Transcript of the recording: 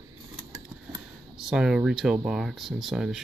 Sio retail box inside the